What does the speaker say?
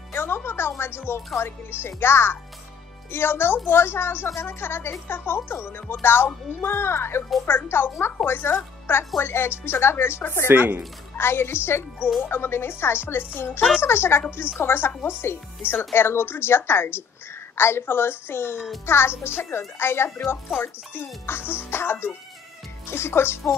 Eu não vou dar uma de louca a hora que ele chegar. E eu não vou já jogar na cara dele que tá faltando. Eu vou perguntar alguma coisa pra colher, tipo, jogar verde pra colher maçã. Aí ele chegou, eu mandei mensagem, falei assim, que hora você vai chegar que eu preciso conversar com você? Isso era no outro dia à tarde. Aí ele falou assim, tá, já tô chegando. Aí ele abriu a porta, assim, assustado. E ficou, tipo,